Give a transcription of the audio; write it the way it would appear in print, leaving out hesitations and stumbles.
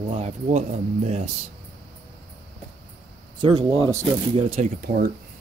Alive, what a mess. So there's a lot of stuff you got to take apart.